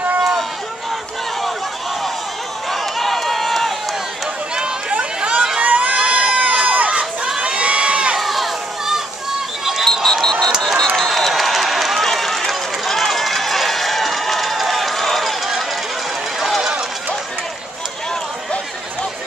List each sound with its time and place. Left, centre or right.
0.2 s run: centre
2.7 s run: centre
4.6 s run: centre
5.6 s crowd: right
8.2 s children playing: centre
9.8 s a sound: centre
10.6 s crowd: centre
11.0 s a sound: centre
12.1 s run: centre